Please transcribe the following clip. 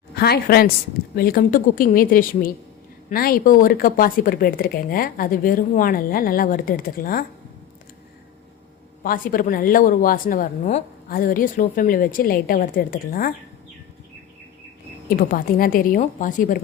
Hi friends, welcome to cooking with Reshmi. நான் இப்போ ஒரு கப் பாசிப்பருப்பு எடுத்திருக்கேங்க. அது வெறும் வானலில் நல்லா வறுத்து எடுத்துக்கலாம். பாசிப்பருப்பு நல்ல ஒரு வாசனை வரணும். அது வரையும் ஸ்லோ ஃப்ளேமில் வச்சு லைட்டாக வறுத்து எடுத்துக்கலாம். இப்போ பார்த்தீங்கன்னா தெரியும், பாசிப்பருப்பு.